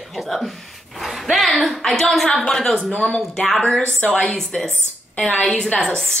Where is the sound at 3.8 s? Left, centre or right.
Left.